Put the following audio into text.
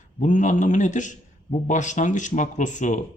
Bunun anlamı nedir? Bu başlangıç makrosu.